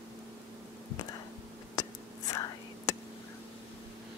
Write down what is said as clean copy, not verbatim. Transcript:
Left side.